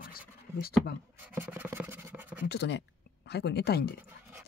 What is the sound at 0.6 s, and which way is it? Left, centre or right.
Speech, left.